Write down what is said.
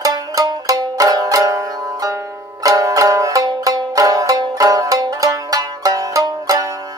(no speech)